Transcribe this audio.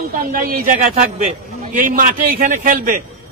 সন্তানরাই এই জায়গায় থাকবে, এই মাঠে এখানে খেলবে।